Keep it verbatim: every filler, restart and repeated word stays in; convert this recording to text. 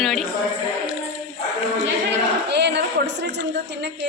ನೋಡಿ. ಏನಾರು ಕೊಡಿಸ್ರಿ ಚಂದು ತಿನ್ನಕ್ಕೆ.